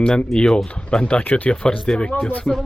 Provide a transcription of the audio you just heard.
İyi oldu. Ben daha kötü yaparız diye bekliyordum.